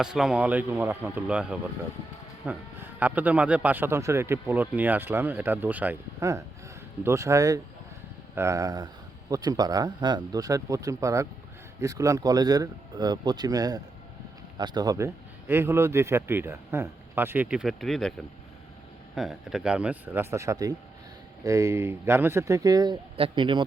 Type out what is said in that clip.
আসসালামু আলাইকুম রহমতুল্লাহ বরকাত। হ্যাঁ, আপনাদের মাঝে 5 শতাংশের একটি প্লট নিয়ে আসলাম। এটা দোসাই, হ্যাঁ, দোসাই পশ্চিমপাড়া, হ্যাঁ, দোসাই পশ্চিমপাড়া স্কুল অ্যান্ড কলেজের পশ্চিমে আসতে হবে। এই হলো যে ফ্যাক্টরিটা, হ্যাঁ, পাশে একটি ফ্যাক্টরি দেখেন, হ্যাঁ, এটা গার্মেন্টস রাস্তার সাথেই। এই গার্মেন্টসের থেকে 1 মিনিটের মতো।